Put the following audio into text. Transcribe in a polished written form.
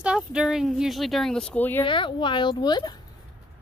Stuff usually during the school year. Here at Wildwood.